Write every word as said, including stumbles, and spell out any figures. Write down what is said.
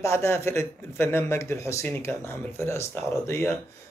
بعدها فرقة الفنان مجدي الحسيني كان عامل فرقة استعراضية.